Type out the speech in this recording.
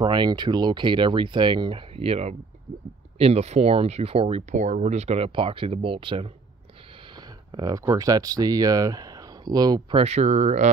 Trying to locate everything, you know, in the forms before we pour. We're just going to epoxy the bolts in. Of course, that's the low pressure.